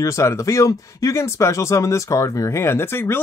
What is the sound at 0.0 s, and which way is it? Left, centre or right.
Speech, left.